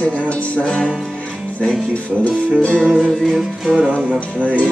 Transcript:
Outside. Thank you for the food you put on my plate.